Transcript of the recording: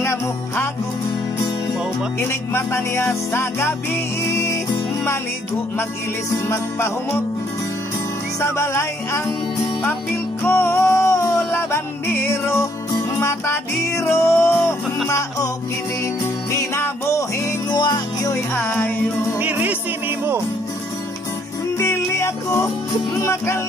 Nga muhago. Mao ba? Inig mata niya sa gabi, maligo, magilis, magpahumot. Sa balay ang papel ko, labandero, matadiro, mao kini kinabuhing wa gyoy ayo. Mirisi nimo. Dili ako makal.